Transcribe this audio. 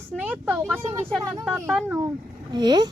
Nito kasi hindi siya nagtatanong. Eh?